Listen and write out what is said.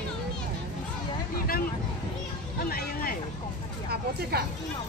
你敢会用的？啊，无这个。